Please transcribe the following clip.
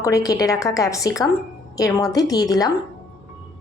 করে কেটে রাখা ক্যাপসিকাম এর মধ্যে দিয়ে দিলাম।